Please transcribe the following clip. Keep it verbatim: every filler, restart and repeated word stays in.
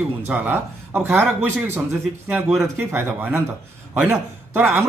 हुन्छ होला। अब खाएर गइसकेको छ भने चाहिँ त्यहाँ गएर त केही फाइदा भएन नि त, होइन? तर हाम्रो।